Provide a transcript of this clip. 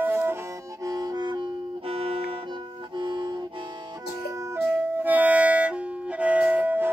(no speech)